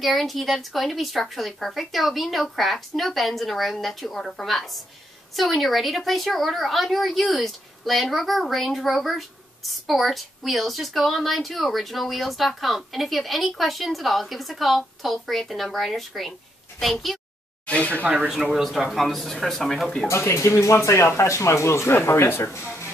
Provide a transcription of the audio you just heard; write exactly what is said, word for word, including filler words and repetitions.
Guarantee that it's going to be structurally perfect. There will be no cracks, no bends in a rim that you order from us. So when you're ready to place your order on your used Land Rover Range Rover Sport wheels, just go online to original wheels dot com. And if you have any questions at all, give us a call toll free at the number on your screen. Thank you. Thanks for calling original wheels dot com. This is Chris. How may I help you? Okay, give me one second. I'll pass you my wheels. Good. How are you, sir?